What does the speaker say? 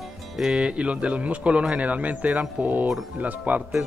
Y los de los mismos colonos generalmente eran por las partes